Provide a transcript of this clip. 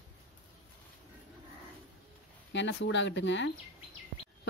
எண்ணெய் சூடாகட்டுங்க.